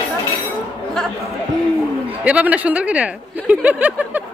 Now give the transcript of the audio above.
এভাবে না সুন্দর করে।